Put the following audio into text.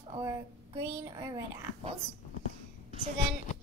or green or red apples. So then